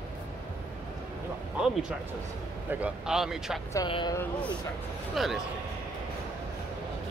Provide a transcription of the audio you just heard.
They got army tractors. They got army tractors. Army tractors. Look at this.